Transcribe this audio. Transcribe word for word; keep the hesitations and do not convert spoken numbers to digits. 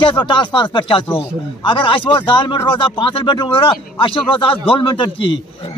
ٹرانسفارمس پٮ۪ٹھ کیٛاہ ترٛووُکھ؟ اگر اَسہِ اوس دَہن مِنٹن روزان، پانٛژن مِنٹن روزان، اَسہِ چھُنہٕ روزان آز دۄن مِنٹن کِہیٖنۍ۔